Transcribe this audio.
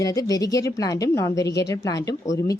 ഇതിനകത്ത് വെരിഗേറ്റഡ് പ്ലാന്റും non variegated പ്ലാന്റും ഒരുമിച്ച്.